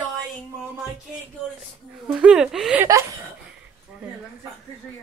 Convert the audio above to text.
Dying, Mom. I can't go to school. Well, here, let me take a picture of your.